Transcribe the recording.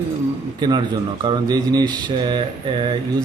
কেনার জন্য, কারণ যেই জিনিস ইউজ।